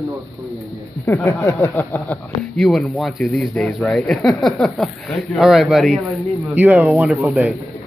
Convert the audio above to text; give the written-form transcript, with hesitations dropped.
North Korean here. You wouldn't want to these days, right? Thank you. All right, buddy. You have a wonderful day.